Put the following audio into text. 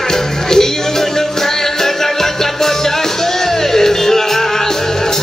You gonna fly like a butterfly.